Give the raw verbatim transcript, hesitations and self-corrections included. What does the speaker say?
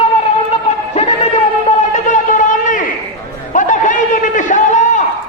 Round పద్దెనిమిది వందల అడుగుల దూరాన్ని పదహైదు నిమిషాల.